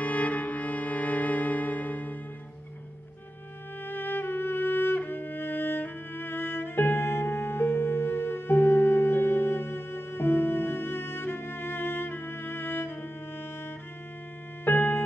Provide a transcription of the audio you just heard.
(no speech)